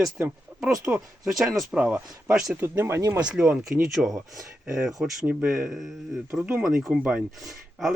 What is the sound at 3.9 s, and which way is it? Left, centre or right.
Speech, centre.